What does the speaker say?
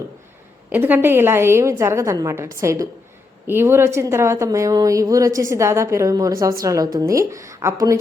ఎందుకంటే ఇలా ఏమీ జరగదన్నమాట అటు సైడు. ఈ ఊరు వచ్చిన తర్వాత మేము ఈ ఊరు వచ్చేసి దాదాపు 23 సంవత్సరాలు అవుతుంది. అప్పటి నుంచి.